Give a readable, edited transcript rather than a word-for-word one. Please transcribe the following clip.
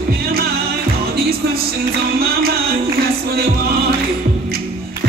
Am I? All these questions on my mind, that's what they want you.